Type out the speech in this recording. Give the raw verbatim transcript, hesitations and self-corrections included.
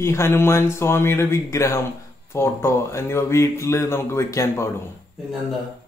ഈ ഹനുമാൻ സ്വാമിയുടെ വിഗ്രഹം, ഫോട്ടോ എന്നിവ വീട്ടിൽ നമുക്ക് വെക്കാൻ പാടുമോ? പിന്നെന്താ.